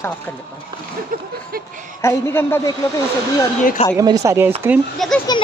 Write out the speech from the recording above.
साफ कर लेता हूँ, है ही नहीं गंदा, देख लो कहीं से भी। और ये खा गया मेरी सारी आइसक्रीम। देखो इसके।